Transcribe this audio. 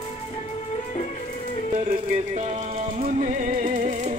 के सामने।